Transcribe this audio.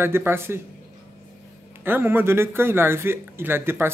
A dépassé. À un moment donné, quand il est arrivé, il a dépassé.